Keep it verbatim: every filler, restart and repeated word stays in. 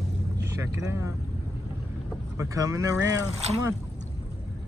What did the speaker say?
Check it out. We're coming around. Come on.